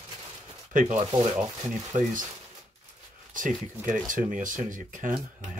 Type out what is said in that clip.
People I bought it off, can you please see if you can get it to me as soon as you can? They